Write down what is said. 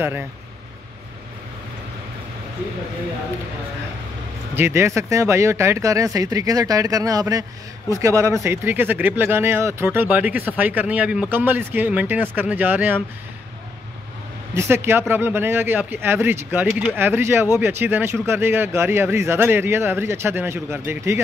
कर रहे हैं जी, देख सकते हैं भाई, वो टाइट कर रहे हैं, सही तरीके से टाइट करना है आपने। उसके बाद आपने सही तरीके से ग्रिप लगाने हैं और थ्रोटल बॉडी की सफाई करनी है। अभी मुकम्मल इसकी मेंटेनेंस करने जा रहे हैं हम, जिससे क्या प्रॉब्लम बनेगा कि आपकी एवरेज, गाड़ी की जो एवरेज है वो भी अच्छी देना शुरू कर देगा। गाड़ी एवरेज ज़्यादा ले रही है तो एवरेज अच्छा देना शुरू कर देगी, ठीक है।